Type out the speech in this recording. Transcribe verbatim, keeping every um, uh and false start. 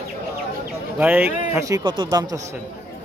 ভাই, খাসি কত দাম চাচ্ছেন?